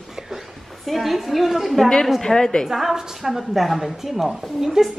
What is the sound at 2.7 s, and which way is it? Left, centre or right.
A woman's voice, centre.